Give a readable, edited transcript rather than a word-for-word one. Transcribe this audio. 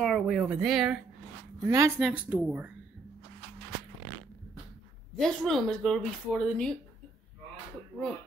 Far away over there, and that's next door. This room is going to be for the new room.